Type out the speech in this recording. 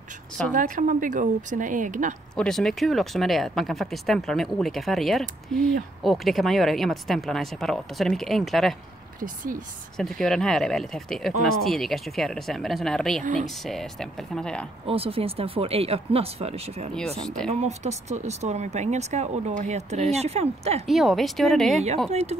Så där kan man bygga ihop sina egna. Och det som är kul också med det är att man kan faktiskt stämpla dem i olika färger. Ja. Och det kan man göra i och med att stämplarna är separata, så det är mycket enklare. Precis. Sen tycker jag den här är väldigt häftig. Öppnas tidigast 24 december. En sån här retningsstämpel kan man säga. Och så finns den får ej öppnas före 24 december. De oftast står de ju på engelska och då heter det 25. Ja, visst gör det det. Vi öppnar inte.